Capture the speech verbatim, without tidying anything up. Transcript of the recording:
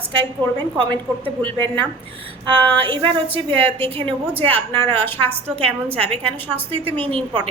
Subscribe করবেন, comment করতে ভুলবেন না। এবার হচ্ছে দেখে নেব যে আপনার স্বাস্থ্য কেমন যাবে, কেন স্বাস্থ্যই তো মেইন ইম্পর্টেন্ট।